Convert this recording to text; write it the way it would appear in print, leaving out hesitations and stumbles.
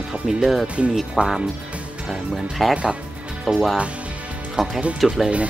Top Mirror ที่มีความ เหมือนแท้กับตัว ของแท้ทุกจุดเลยนะ